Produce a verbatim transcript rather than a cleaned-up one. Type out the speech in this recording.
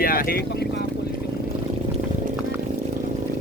Biyahe.